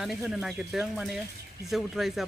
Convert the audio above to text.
होनो नागिरदों, माने जौद्राय जाबाय।